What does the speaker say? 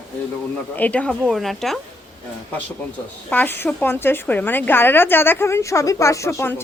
এই হলো ওড়নাটা। এটা হবে ওড়নাটা। হ্যাঁ, 550। 550 করে, মানে গাড়ারা যা দেখাবেন সবই 550।